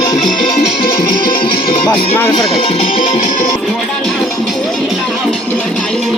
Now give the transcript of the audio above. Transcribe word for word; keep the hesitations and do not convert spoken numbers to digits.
बस मागं सरका.